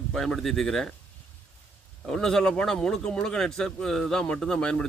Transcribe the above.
பயன்படுத்திகிட்டு இருக்கிறேன். இன்னும் சொல்ல போனால் முழுக்க முழுக்க நெட்சர்ஃப் தான் மட்டும்தான் பயன்படுத்தி.